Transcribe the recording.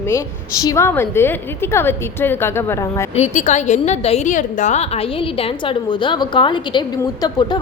சிவா வந்து ரித்திகாவை திட்டுறதுக்காக வராங்க. ரித்திகா என்ன தைரியம் இருந்தா அயலி டான்ஸ் ஆடும்போது அவ காலுக்கிட்ட இப்படி முத்த போட்டு.